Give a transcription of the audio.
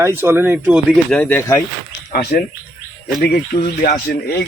চলেন একটু ওদিকে যাই দেখাই, আসেন এদিকে একটু যদি আসেন। এই।